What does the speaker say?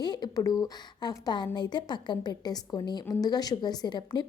ఇప్పుడు ఆ ప్యాన్ అయితే పక్కన పెట్టేసుకొని ముందుగా షుగర్ సిరప్ని.